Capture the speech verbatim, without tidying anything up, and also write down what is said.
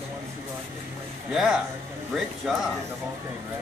Yeah, great job. The whole thing, right?